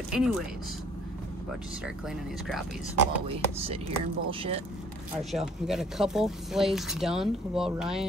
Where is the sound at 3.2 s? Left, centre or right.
Centre.